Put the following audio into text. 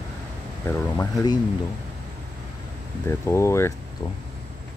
Pero lo más lindo de todo esto.